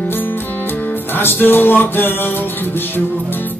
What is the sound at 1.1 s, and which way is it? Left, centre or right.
Music, left.